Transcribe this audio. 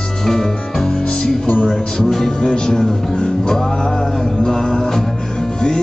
With super X-ray vision, bright my.